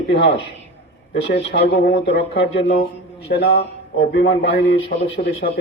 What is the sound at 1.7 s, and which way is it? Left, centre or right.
A man's voice, left.